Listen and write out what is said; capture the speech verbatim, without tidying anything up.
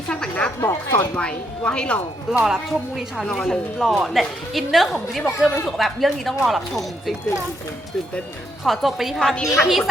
ช่างแต่งหน้าบอกสอนไว้ว่าให้ลอง รอรับชมพรุ่งนี้เช้านี้ฉันรอแต่ inner ของ beauty blogger มันรู้สึกว่าแบบเรื่องนี้ต้องรอรับชมจริง จริงๆจริงๆตื่นเต้นนะ ขอจบไปที่ภาพที่พี่